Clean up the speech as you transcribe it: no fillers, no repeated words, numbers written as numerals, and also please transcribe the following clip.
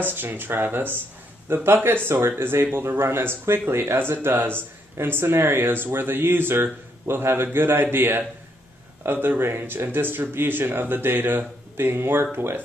Question, Travis. The bucket sort is able to run as quickly as it does in scenarios where the user will have a good idea of the range and distribution of the data being worked with.